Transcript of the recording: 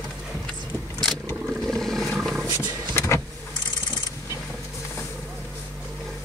(no speech)